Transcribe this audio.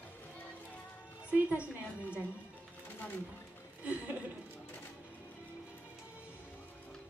Sweet하시네요, 굉장히. 감사합니다.